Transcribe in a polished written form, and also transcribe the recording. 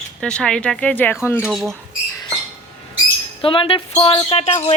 তো শাড়িটাকে যে এখন ধোবো। তোমাদের ফল কাটা হয়ে।